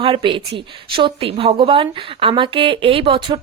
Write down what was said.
পেয়েছি। সত্যি ভগবান আমাকে এই বছর।